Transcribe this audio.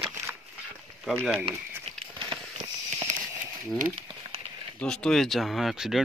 कब जाएंगे? दोस्तों ये जहाँ एक्सीडेंट।